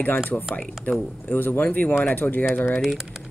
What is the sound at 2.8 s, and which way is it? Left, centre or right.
Speech, centre.